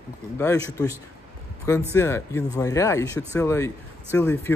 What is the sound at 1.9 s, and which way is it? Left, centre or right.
Speech, centre.